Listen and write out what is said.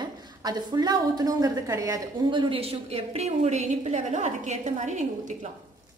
அது ஃபுல்லாக ஊற்றணுங்கிறது கிடையாது. உங்களுடைய எப்படி உங்களுடைய இனிப்பு லெவலோ அதுக்கேற்ற மாதிரி நீங்கள் ஊற்றிக்கலாம்.